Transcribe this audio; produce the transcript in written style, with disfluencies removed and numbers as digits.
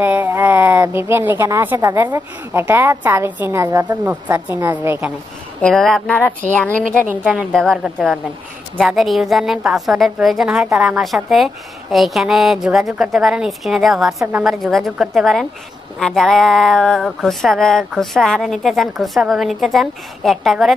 VPN লেখা না আসে তাদের একটা চাবির চিহ্ন আসবে, অর্থাৎ মুক্তার চিহ্ন আসবে এখানে। এভাবে আপনারা free unlimited internet ব্যবহার করতে পারবেন। যাদের ইউজার নেম পাসওয়ার্ডের প্রয়োজন হয় তারা আমার সাথে এইখানে যোগাযোগ করতে পারেন, স্ক্রিনে দেওয়া হোয়াটসঅ্যাপ নাম্বারে যোগাযোগ করতে পারেন। আর যারা খুচরা হারে নিতে চান, খুচরাভাবে নিতে চান, একটা করে।